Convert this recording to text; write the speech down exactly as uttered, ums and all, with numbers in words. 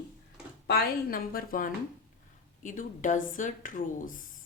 Pile number one, ಇದು dessert rose.